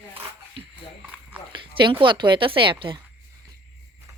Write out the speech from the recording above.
เสียงขวดถวยตะแสบแท้